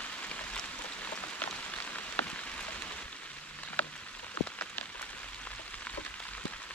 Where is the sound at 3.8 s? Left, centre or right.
Left.